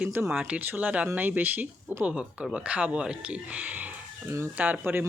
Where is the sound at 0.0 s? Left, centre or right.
Right.